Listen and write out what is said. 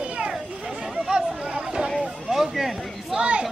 Logan.